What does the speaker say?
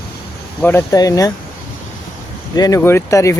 গড়াইত ফারি না, রেনু গরিত ফারি।